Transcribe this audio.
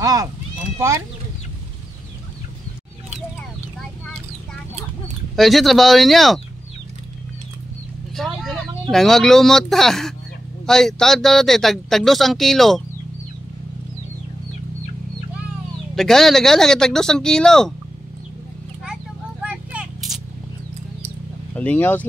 Ah, pampan. Ayun siya, trabaho ninyo. Nangwaglumot ta. Ay, tawad tawad te, tagdos ang kilo. Dagana, dagana, kay tagdos ang kilo. Kalingaw.